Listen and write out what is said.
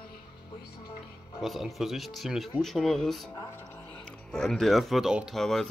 Was an für sich ziemlich gut schon mal ist. MDF wird auch teilweise